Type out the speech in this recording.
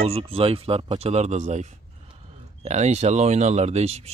Bozuk, zayıflar, paçalar da zayıf. Yani inşallah oynarlar değişik bir.